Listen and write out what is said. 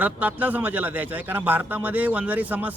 भारतातल्या समाजाला द्यायचा आहे, कारण भारतामध्ये वंजारी समाज.